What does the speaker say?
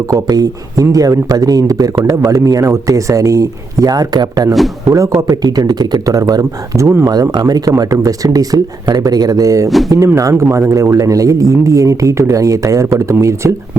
கோப்பை இந்தியாவின் 15 பேர் கொண்ட வலிமையான உத்தேச அணி. யார் கேப்டன்? உலகக்கோப்பை T20 cricket தொடர் வரும் ஜூன் மாதம் அமெரிக்கா மற்றும் வெஸ்ட் இண்டீஸில் நடைபெறுகிறது. இன்னும் 4 மாதங்களே உள்ள நிலையில் இந்திய அணி T20 அணியை தயார்படுத்தும் முயற்சியில்.